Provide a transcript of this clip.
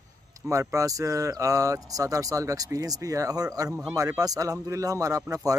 हमारे पास 7-8 साल का एक्सपीरियंस भी है और हमारे पास अल्हम्दुलिल्लाह हमारा अपना फार्म।